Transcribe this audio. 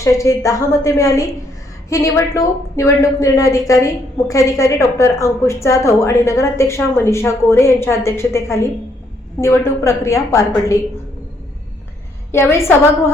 पक्षाचे 10 मते मिळाली. ही निवडणूक निवडणूक निर्णय अधिकारी मुख्याधिकारी डॉक्टर अंकुश जाधव आणि नगराध्यक्षा मनीषा गोरे यांच्या अध्यक्षतेखाली निवडणूक प्रक्रिया पार पडली. यावेळी सभागृहात.